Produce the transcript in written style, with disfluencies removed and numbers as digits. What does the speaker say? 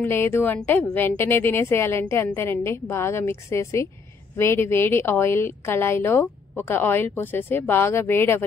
లేదు అంటే వెంటనే తినేసేయాలంటే అంతేనండి. బాగా మిక్స్ చేసి వేడి వేడి ఆయిల్ కళాయిలో ఒక ఆయిల్ పోసేసి బాగా వేడి.